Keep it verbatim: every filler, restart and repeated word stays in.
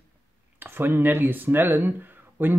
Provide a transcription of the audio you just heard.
Von Nelly Snellen und.